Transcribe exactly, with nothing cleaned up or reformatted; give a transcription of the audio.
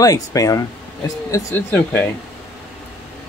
I like Spam. It's it's it's okay.